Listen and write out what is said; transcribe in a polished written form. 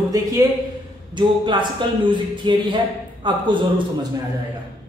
देखिए, जो classical music theory है आपको जरूर समझ में आ जाएगा।